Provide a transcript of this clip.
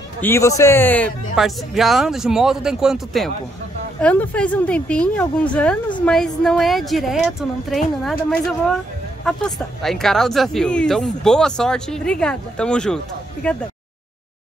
E você já anda de moto tem quanto tempo? Ando faz um tempinho, alguns anos, mas não é direto, não treino nada, mas eu vou apostar. Vai encarar o desafio. Isso. Então, boa sorte. Obrigada. Tamo junto. Obrigadão.